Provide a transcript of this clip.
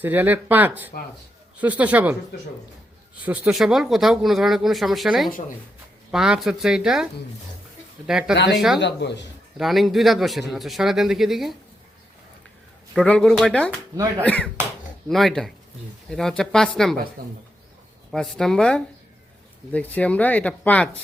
সিরিয়ালের 5। 5। সুস্থ সবল। সুস্থ সবল। সুস্থ সবল, কোথাও কোনো ধরনের কোনো সমস্যা নেই। সমস্যা নেই। 5 হচ্ছে এটা। এটা একটা দেশাল। রানিং দুই দাঁত বয়স। রানিং দুই দাঁত বসে। আচ্ছা, সরা দেন দেখি এদিকে। টোটাল গরু কয়টা? 9টা। 9টা। জি। এটা হচ্ছে 5 নাম্বার। 5 নাম্বার। 5 নাম্বার দেখছি আমরা, এটা 5।